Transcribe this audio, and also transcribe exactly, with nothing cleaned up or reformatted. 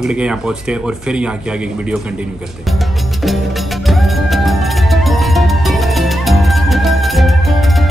पकड़ के यहाँ पहुँचते हैं और फिर यहाँ की आगे की वीडियो कंटिन्यू करते हैं।